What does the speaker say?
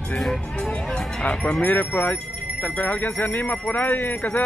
Sí. Ah, pues mire, pues ahí, tal vez alguien se anima por ahí, que sea.